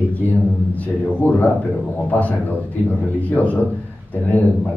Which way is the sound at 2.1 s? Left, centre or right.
Left.